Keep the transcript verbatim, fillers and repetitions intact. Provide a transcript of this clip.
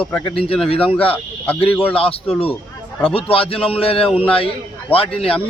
ప్రకటించిన విధంగా అగ్రిగోల్డ్ ఆస్తులు ప్రభుత్వ ఆధీనంలోనే ఉన్నాయి. వాటిని అమ్మి.